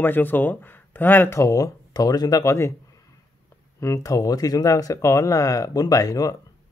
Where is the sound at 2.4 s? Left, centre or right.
Left.